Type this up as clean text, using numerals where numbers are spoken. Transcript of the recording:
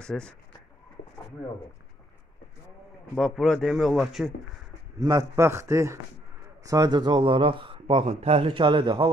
Siz. Bax, bura demək olar ki, mətbəxdir. Sadəcə olaraq baxın, təhlükəlidir.